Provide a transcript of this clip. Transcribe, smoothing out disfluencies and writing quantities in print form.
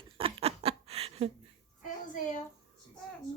세우세요.